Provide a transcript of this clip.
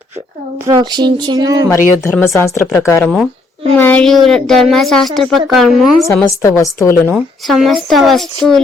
ప్రోక్షించెను. మరియు ధర్మశాస్త్ర ప్రకారము మరియు ధర్మశాస్త్ర ప్రకారము సమస్త వస్తువులను సమస్త వస్తువులను.